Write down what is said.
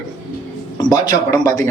பாட்ஷா படம் பார்த்தீங்க.